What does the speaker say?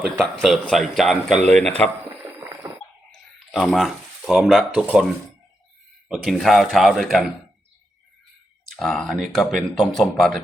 ไปตักเสิร์ฟใส่จานกันเลยนะครับ เอามาพร้อมแล้วทุกคน มากินข้าวเช้าด้วยกัน อันนี้ก็เป็นต้มส้มปลาตะ